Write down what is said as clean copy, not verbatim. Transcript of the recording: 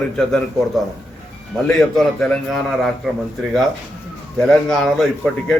వ్యవహరించొద్దని కోరుతాను. మళ్ళీ చెప్తాను, తెలంగాణ రాష్ట్ర మంత్రిగా తెలంగాణలో ఇప్పటికే